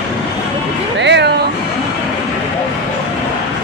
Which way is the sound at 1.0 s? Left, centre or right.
Right.